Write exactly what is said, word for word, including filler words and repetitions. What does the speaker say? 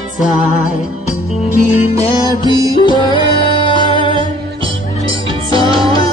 Time, mean every word. So.